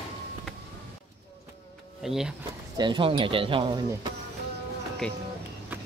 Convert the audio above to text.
Hình như chuyển xong nhỏ chuyển xong rồi nhỉ. Ok.